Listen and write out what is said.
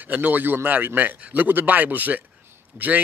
And nor are you a married man. Look what the Bible said. James.